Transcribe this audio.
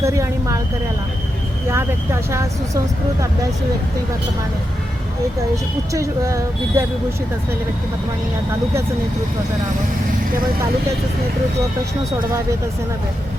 आणि माळकऱ्याला या व्यक्ती अशा सुसंस्कृत अभ्यासू व्यक्तिमत्वाने, एक उच्च विद्याविभूषित असलेल्या व्यक्तिमत्वाने या तालुक्याचं नेतृत्व करावं. केवळ तालुक्याचंच नेतृत्व, प्रश्न सोडवावेत असे नव्हे.